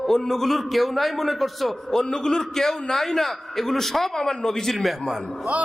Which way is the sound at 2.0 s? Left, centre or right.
Left.